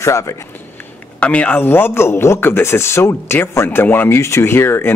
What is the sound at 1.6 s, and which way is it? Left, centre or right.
Speech, left.